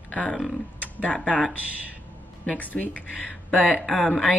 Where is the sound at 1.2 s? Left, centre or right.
Left.